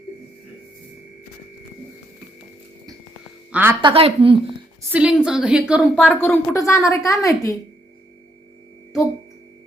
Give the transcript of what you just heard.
आता काय सिलिंग हे करून पार करून कुठं जाणार आहे काय माहिती तो.